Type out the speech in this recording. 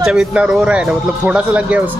जब इतना रो रहा है ना, मतलब थोड़ा सा लग गया उसको।